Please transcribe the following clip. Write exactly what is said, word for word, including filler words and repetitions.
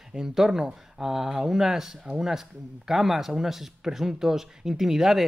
En torno a unas, a unas camas, a unas presuntos intimidades.